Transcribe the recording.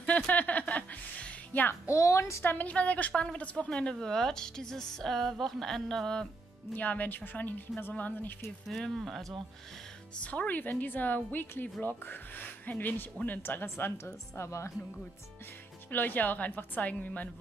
Ja, und dann bin ich mal sehr gespannt, wie das Wochenende wird. Dieses Wochenende, ja, werde ich wahrscheinlich nicht mehr so wahnsinnig viel filmen. Also, sorry, wenn dieser Weekly Vlog ein wenig uninteressant ist, aber nun gut. Ich will euch ja auch einfach zeigen, wie meine